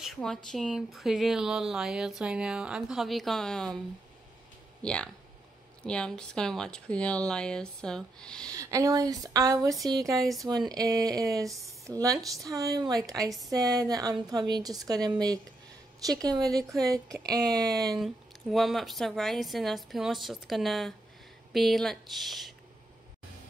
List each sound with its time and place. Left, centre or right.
0.0 s speech: centre
4.8 s speech: centre
8.5 s a woman's voice: centre
17.8 s speech: centre